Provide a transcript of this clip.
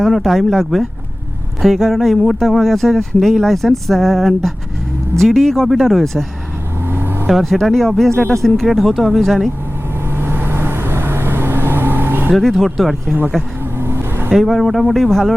এখনও টাইম লাগবে, সেই কারণে এই মুহূর্তে আমার কাছে নেই licence and GD কপিটা রয়েছে। এবার সেটা নিয়ে অবভিয়াসলি একটা সিন ক্রিয়েট হতো, আমি জানি, যদি ধরতো আর কি আমাকে। এইবার মোটামুটি ভালো।